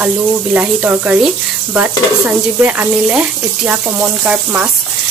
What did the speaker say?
আলু বিলাহী তৰকাৰী, বাট সঞ্জীৱে আনিলে এতিয়া কমন কাৰ্প মাছ।